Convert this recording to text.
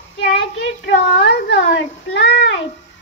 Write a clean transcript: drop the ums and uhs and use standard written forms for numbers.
Check it rolls or slides.